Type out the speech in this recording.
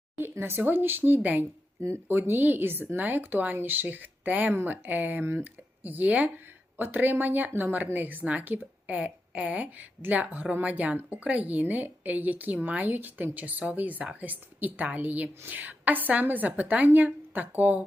І на сьогоднішній день однією із найактуальніших тем є отримання номерних знаків ЕЕ для громадян України, які мають тимчасовий захист в Італії. А саме запитання такого.